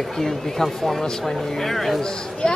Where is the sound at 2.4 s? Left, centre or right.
Left.